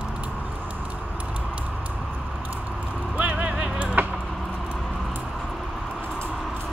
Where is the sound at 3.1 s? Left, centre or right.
Right.